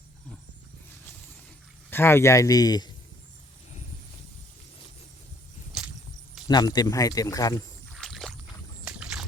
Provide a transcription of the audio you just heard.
ข้าวยายลี น้ำเต็มไฮ่เต็มคัน